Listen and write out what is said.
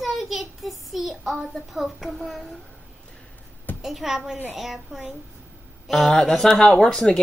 I get to see all the Pokemon and travel in the airplane. That's not how it works in the game.